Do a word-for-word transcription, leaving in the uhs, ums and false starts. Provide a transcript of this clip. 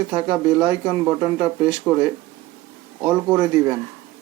থাকা bell icon বাটনটা press করে অল করে দিবেন।